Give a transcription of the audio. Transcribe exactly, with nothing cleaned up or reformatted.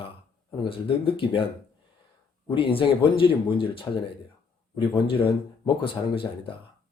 하는 것을 느끼면 우리 인생의 본질이 뭔지를 찾아내야 돼요. 우리 본질은 먹고 사는 것이 아니다.